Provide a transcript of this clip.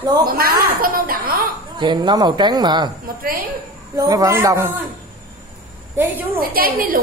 Luộc mà. Có màu đỏ. Thì nó màu trắng mà. Màu trắng. Luộc nó vẫn đông. Đi chú luộc. Nó cháy mới luộc.